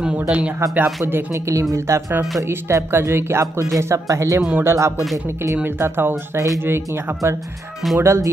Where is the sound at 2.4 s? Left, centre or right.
Right.